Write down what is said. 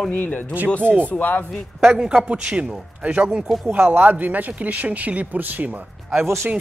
Baunilha, de um tipo, doce suave. Pega um cappuccino, aí joga um coco ralado e mete aquele chantilly por cima. Aí você